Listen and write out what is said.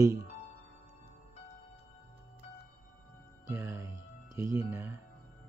Rồi, chữ gì nữa?